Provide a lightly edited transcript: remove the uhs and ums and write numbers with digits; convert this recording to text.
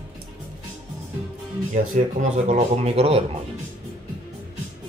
Y así es como se coloca un microdermal.